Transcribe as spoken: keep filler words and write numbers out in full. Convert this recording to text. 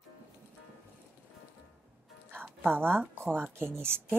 葉っぱは小分けにして。